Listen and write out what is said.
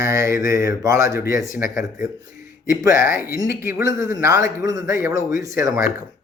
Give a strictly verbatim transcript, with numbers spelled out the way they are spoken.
இது பாலாஜியுடைய சின்ன கருத்து. இப்போ இன்றைக்கி விழுந்தது நாளைக்கு விழுந்திருந்தால் எவ்வளோ உயிர் சேதமாயிருக்கும்.